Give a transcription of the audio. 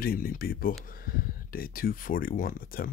Good evening, people. Day 241 attempt.